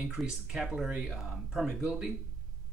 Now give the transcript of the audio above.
Increase the capillary permeability.